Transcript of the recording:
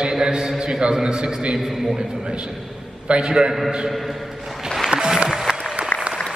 2016 for more information. Thank you very much.